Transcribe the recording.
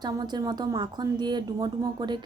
চামচের মতো মাখন দিয়ে ডুমো ডুমো করে।